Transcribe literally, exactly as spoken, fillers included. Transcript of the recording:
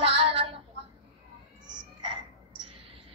Naalala ko.